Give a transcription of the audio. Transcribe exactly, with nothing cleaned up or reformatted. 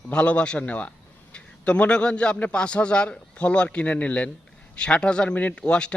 ভালোবাসা নেওয়া। তো মনে করেন যে আপনি পাঁচ হাজার ফলোয়ার কিনে নিলেন, ষাট হাজার মিনিট ওয়াচ।